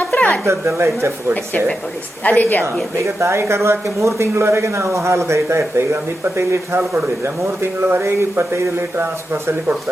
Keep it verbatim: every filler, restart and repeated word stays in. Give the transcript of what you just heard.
ಅಂಥದ್ದೆಲ್ಲ H F ಕೊಡಿಸ್ತೇವೆ. H F ಕೊಡಿಸ್ತೇವೆ. ಅದೇ ಜಾತಿಯದ್ದೇ. ಹಾ, ಈಗ ತಾಯಿ ಕರು ಹಾಕಿ ಮೂರು ತಿಂಗಳವರೆಗೆ ನಾವು ಹಾಲು ಕರಿತಾ ಇರ್ತೇವೆ. ಈಗ ಒಂದು ಇಪ್ಪತ್ತೈದು ಲೀಟರ್ ಹಾಲು ಕೊಡದಿದ್ರೆ ಮೂರು ತಿಂಗಳವರೆಗೆ ಇಪ್ಪತ್ತೈದು ಲೀಟರ್ ಆಸುಪಾಸಲ್ಲಿ ಕೊಡ್ತಾ.